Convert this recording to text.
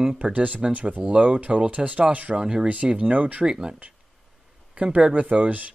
Participants with low total testosterone who received no treatment compared with those